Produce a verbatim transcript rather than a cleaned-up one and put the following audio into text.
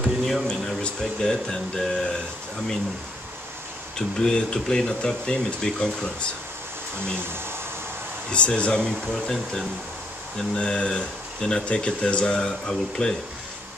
Opinion, and I respect that. And uh, I mean, to be to play in a top team, it's big conference. I mean, he says I'm important, and then uh, then I take it as I, I will play.